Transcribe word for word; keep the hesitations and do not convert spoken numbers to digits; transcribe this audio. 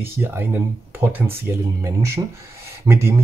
Hier einen potenziellen Menschen, mit dem